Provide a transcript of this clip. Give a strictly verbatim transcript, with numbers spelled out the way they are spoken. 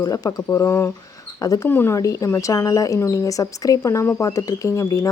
பார்க்க போகிறோம். அதுக்கு முன்னாடி நம்ம சேனலை இன்னும் நீங்கள் சப்ஸ்கிரைப் பண்ணாமல் பார்த்துட்ருக்கீங்க அப்படின்னா.